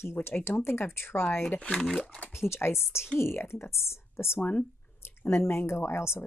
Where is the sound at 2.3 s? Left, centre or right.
Left.